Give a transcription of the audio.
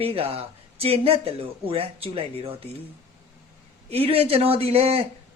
ပေးကကျေနပ်တယ်လို့ဥရန်ကျူးလိုက်လေတော့သည်။ဤတွင်ကျွန်တော်သည်လည်း။